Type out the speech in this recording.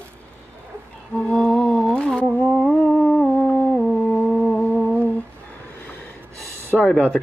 Sorry about the